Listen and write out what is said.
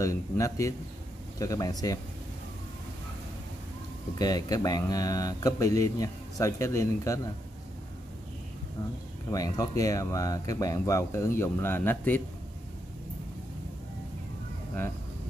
Từ Native cho các bạn xem. Ok, các bạn copy link nha, sao chép link liên kết nè. Đó, các bạn thoát ra và các bạn vào cái ứng dụng là Native. Đó.